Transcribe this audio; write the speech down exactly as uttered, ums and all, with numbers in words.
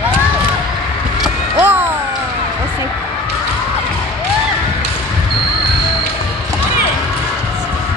おー、惜しい。